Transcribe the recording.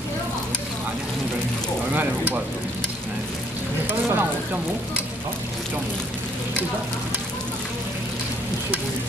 아니, 얼마 전에 먹고 왔어. 네. 평균 5.5? 어? 5.5. 진짜?